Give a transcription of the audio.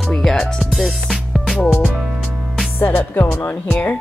We got this whole setup going on here.